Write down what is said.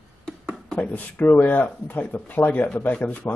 Take the screw out and take the plug out the back of this one.